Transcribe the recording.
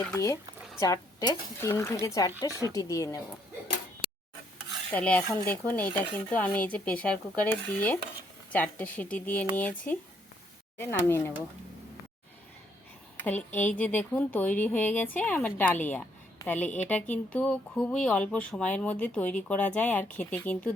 দিয়ে 3 থেকে 4টে সিটি দিয়ে নেব। তাহলে এখন দেখুন, এইটা কিন্তু আমি এই যে প্রেশার কুকারে দিয়ে 4টে সিটি দিয়ে নিয়েছি, নামিয়ে নেব। তাহলে এই যে দেখুন তৈরি হয়ে গেছে আমার ডালিয়া। তাহলে এটা কিন্তু খুবই অল্প সময়ের মধ্যে তৈরি করা যায় আর খেতে কিন্তু।